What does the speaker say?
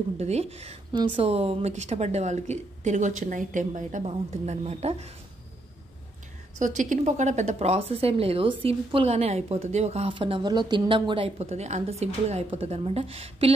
ఉంటుంది. సో మీకు ఇష్టపడ్డే వాళ్ళకి తిరగొచ్చు నైట్ టైం బయట, బాగుంటుంది అనమాట. సో చికెన్ పకోడా పెద్ద ప్రాసెస్ ఏం లేదు, సింపుల్గానే అయిపోతుంది. ఒక హాఫ్ అన్ అవర్లో తినడం కూడా అయిపోతుంది, అంత సింపుల్గా అయిపోతుంది అనమాట. పిల్లలు.